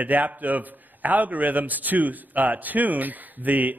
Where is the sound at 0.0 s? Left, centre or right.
Right.